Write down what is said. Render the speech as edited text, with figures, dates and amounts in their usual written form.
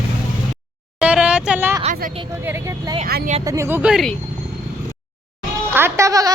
तर चला, असा केक वगैरे घेतलाय आणि आता निघू घरी. आता बघा.